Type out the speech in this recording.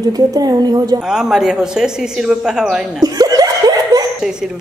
Yo quiero tener un hijo ya. Ah, María José sí sirve para esa vaina. Sí sirve.